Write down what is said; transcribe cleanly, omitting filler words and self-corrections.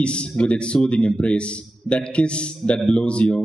With its soothing embrace, that kiss that blows you.